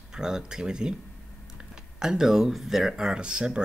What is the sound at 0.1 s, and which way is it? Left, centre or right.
Speech, centre.